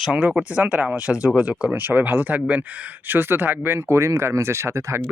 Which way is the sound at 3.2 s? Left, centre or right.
Right.